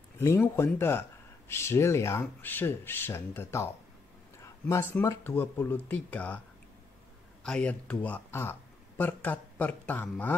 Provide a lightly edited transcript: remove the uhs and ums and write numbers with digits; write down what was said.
灵魂的食粮是神的道。Mazmur 23 ayat 2a. Berkat pertama.